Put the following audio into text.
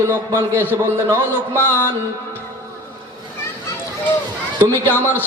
লোকমানকে এসে বললেন, ও লোকমান, তুমি কি আমার